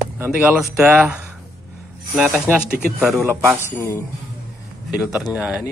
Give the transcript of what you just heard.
Nanti kalau sudah netesnya sedikit baru lepas ini filternya. Ini.